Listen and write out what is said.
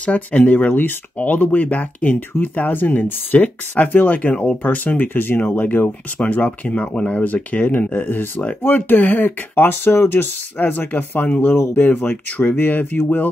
sets, and they released all the way back in 2006. I feel like an old person because, you know, Lego SpongeBob came out when I was a kid, and it's like, what the heck? Also, just as like a fun little bit of like trivia, if you will,